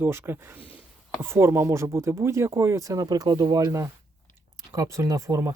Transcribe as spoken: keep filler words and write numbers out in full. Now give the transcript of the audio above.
Дошки. Форма може бути будь-якою, це, наприклад, овальна капсульна форма.